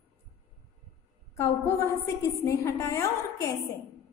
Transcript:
काऊ को वहां से किसने हटाया और कैसे?